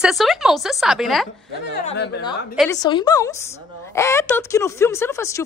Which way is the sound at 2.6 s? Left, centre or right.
Centre.